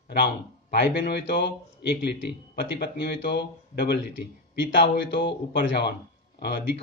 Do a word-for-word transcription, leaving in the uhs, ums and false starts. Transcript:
Round, ભાઈ બહેન હોય તો એક લીટી, પતિ પત્ની હોય તો ડબલ લીટી, પિતા હોય તો ઉપર જવાનું, દીકરો.